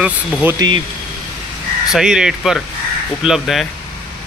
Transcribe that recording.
बहुत ही सही रेट पर उपलब्ध हैं।